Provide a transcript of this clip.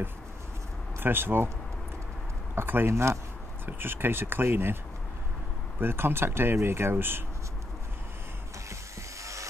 First of all, I clean that. So it's just a case of cleaning where the contact area goes.